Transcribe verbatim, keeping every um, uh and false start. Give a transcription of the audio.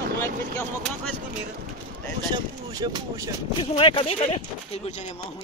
O moleque fez que arrumou alguma coisa comigo. Puxa, puxa, puxa. Que moleque, cadê, cadê? Aquele gordinho ali é mó ruim.